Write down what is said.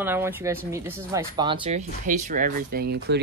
I want you guys to meet, this is my sponsor. He pays for everything, including